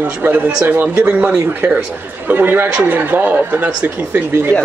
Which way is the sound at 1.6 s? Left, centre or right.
Right.